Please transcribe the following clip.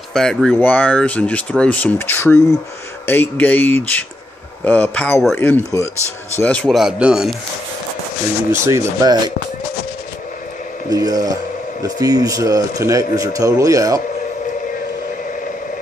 factory wires and just throw some true 8 gauge power inputs. So that's what I've done. As you can see the back, the fuse connectors are totally out.